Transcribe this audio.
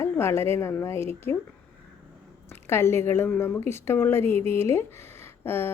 വളരെ നന്നായിരിക്കും. കല്ലുകളും നമുക്കിഷ്ടമുള്ള രീതിയിൽ.